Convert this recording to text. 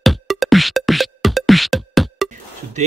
Today.